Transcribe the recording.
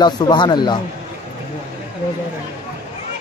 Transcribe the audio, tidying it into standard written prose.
सुबहान अल्लाह।